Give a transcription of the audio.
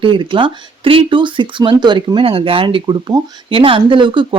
இருக்கலாம். 3 to 6 month வரைக்குமே நாங்கள் கேரண்டி கொடுப்போம். ஏன்னா அந்த அளவுக்கு.